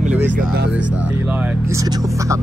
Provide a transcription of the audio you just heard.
Who is that? Who is that? Eli. You said your family.